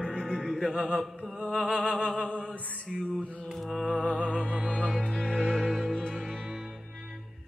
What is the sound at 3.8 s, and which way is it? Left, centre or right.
Music, centre.